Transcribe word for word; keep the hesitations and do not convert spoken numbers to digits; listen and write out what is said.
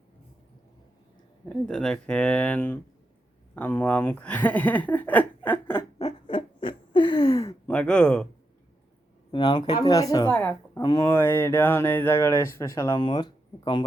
এই তো দেখেন আম্মু আম খায়। মাগো, তুমি আম খাইতে আসো? আম্মু, এইটা এখন এই জায়গাটা স্পেশাল আম্মুর। কম।